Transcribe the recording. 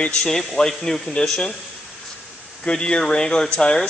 Great shape, like new condition. Goodyear Wrangler tires.